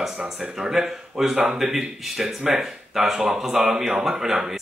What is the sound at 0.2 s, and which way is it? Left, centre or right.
Speech, centre.